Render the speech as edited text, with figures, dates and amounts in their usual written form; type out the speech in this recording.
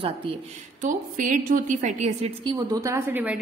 आती है। तो फेट जो होती है फैटी एसिड्स की वो दो तरह से डिवाइडेड।